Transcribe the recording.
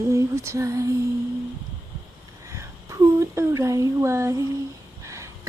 ยหัวใจ พูดอะไรไว้